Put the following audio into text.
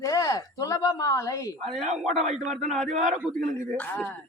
துலப மாலை. அது ஏன் ஓட்ட வாங்கிட்டு வரத்தானே, அது வேற குத்திக்கின்னு இருக்குது.